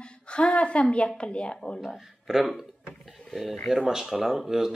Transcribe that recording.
Hasam ýapylýar olar. Birem her maşgalaň öz.